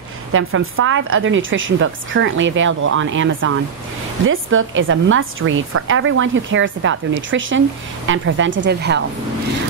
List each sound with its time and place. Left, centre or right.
0.3 s a woman's voice: right